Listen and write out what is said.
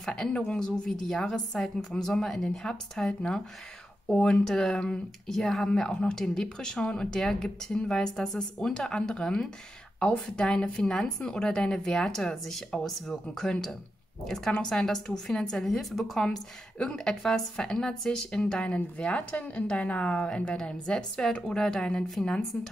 Veränderung, so wie die Jahreszeiten vom Sommer in den Herbst halt, ne? Und hier haben wir auch noch den Leprechaun und der gibt Hinweis, dass es unter anderem auf deine Finanzen oder deine Werte sich auswirken könnte. Es kann auch sein, dass du finanzielle Hilfe bekommst. Irgendetwas verändert sich in deinen Werten, entweder deinem Selbstwert oder deinen Finanzen.